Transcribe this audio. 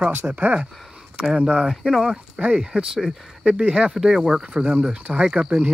Across that path. And, you know, hey, it'd be half a day of work for them to hike up in here.